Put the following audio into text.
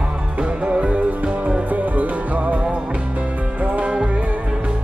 Where there is no pebbles on, no.